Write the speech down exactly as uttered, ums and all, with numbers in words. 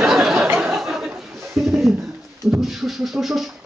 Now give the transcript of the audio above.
Bitte, bitte. Und husch, husch, husch, husch, husch.